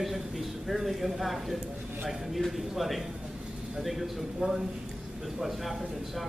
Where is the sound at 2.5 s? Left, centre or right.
Centre.